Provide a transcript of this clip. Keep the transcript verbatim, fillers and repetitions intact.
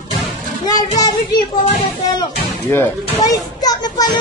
Now I drive the Jeep over there, you know. Yeah. But he stopped me on the